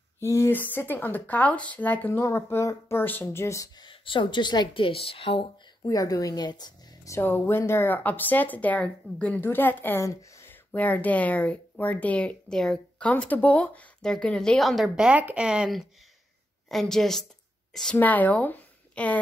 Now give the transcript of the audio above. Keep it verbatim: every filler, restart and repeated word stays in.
He is sitting on the couch like a normal per person, just so just like this, how we are doing it. So when they're upset, they're gonna do that, and where they're where they they're comfortable, they're gonna lay on their back and and just smile. And.